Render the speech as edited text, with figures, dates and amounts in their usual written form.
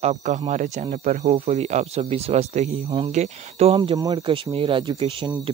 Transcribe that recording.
आपका हमारे चैनल पर। होपफुली आप सभी स्वस्थ ही होंगे। तो हम जम्मू एंड कश्मीर एजुकेशन।